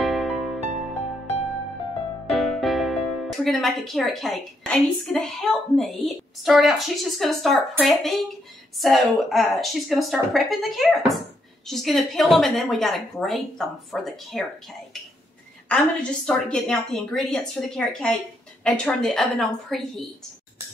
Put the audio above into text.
We're gonna make a carrot cake. Amy's gonna help me start out. She's just gonna start prepping. So she's gonna start prepping the carrots. She's gonna peel them and then we gotta grate them for the carrot cake. I'm gonna just start getting out the ingredients for the carrot cake and turn the oven on preheat.